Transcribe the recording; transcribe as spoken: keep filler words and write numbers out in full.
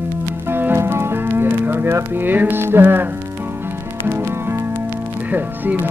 Got hung up in style. It seems.